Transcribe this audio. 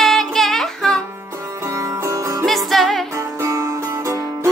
You get home, mister.